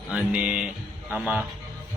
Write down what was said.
અને આમાં.